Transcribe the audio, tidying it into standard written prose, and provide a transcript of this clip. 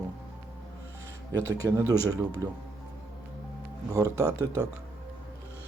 Я таке не дуже люблю гортати так.